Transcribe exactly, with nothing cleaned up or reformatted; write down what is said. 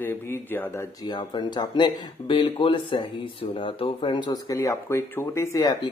भी ज्यादा। जी हाँ फ्रेंड्स, आपने बिल्कुल सही सुना। तो फ्रेंड्स उसके लिए आपको एक छोटी सी एप्लीकेशन।